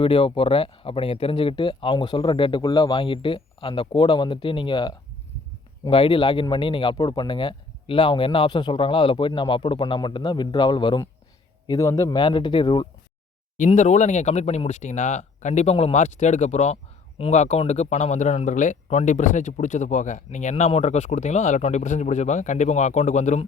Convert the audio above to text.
வீடியோவை போடுறேன். அப்போ நீங்கள் தெரிஞ்சுக்கிட்டு அவங்க சொல்கிற டேட்டுக்குள்ளே வாங்கிட்டு அந்த கோடை வந்துட்டு நீங்கள் உங்கள் ஐடி லாகின் பண்ணி நீங்கள் அப்லோட் பண்ணுங்கள். இல்லை அவங்க என்ன ஆப்ஷன் சொல்கிறாங்களோ அதில் போய்ட்டு நம்ம அப்லோட் பண்ணால் மட்டும்தான் விட்ராவல் வரும். இது வந்து மேண்டேட்டரி ரூல். இந்த ரூலை நீங்கள் கம்ப்ளீட் பண்ணி முடிச்சிட்டிங்கன்னா கண்டிப்பாக உங்களுக்கு மார்ச் 3க்கு அப்புறம் உங்கள் அக்கௌண்ட்டுக்கு பணம் வந்துடும் நண்பர்களே. 20% பிடிச்சது போக நீங்கள் என்ன அமௌண்ட் ரெக்வஸ்ட் கொடுத்தீங்களோ அதில் 20% பிடிச்சிருப்பாங்க. கண்டிப்பாக உங்கள் அக்கௌண்ட்டுக்கு வந்துடும்.